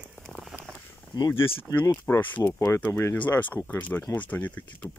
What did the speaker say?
Ну, 10 минут прошло, поэтому я не знаю, сколько ждать. Может, они такие тупо.